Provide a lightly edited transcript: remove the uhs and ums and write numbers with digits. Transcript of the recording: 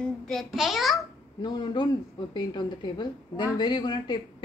The table? No, no, don't paint on the table. Then where are you going to